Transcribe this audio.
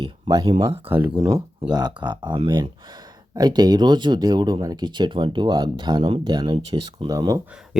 మహిమ కలుగును గాక. ఆమేన్. అయితే ఈరోజు దేవుడు మనకిచ్చేటువంటి వాగ్దానం ధ్యానం చేసుకుందాము.